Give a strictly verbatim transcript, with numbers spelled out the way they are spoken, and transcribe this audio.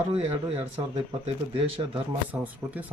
ಆರು ಎರಡು ಎರಡು ಸಾವಿರದ ಇಪ್ಪತ್ತೈದು ದೇಶ, ಧರ್ಮ, ಸಂಸ್ಕೃತಿ.